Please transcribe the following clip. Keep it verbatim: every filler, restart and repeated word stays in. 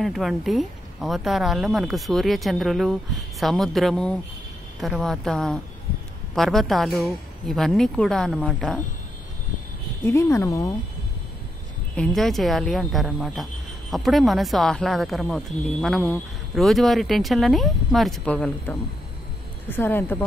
అయినటువంటి అవతారాల్లో మనకు సూర్యచంద్రులు, సముద్రము, తర్వాత పర్వతాలు ఇవన్నీ కూడా అన్నమాట. ఇవి మనము ఎంజాయ్ చేయాలి అంటారనమాట. అప్పుడే మనసు ఆహ్లాదకరం అవుతుంది. మనము రోజువారీ టెన్షన్లని మర్చిపోగలుగుతాము. చూసారా ఎంత బాగుంది.